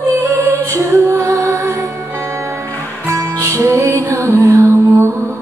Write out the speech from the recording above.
你之外，谁能让我？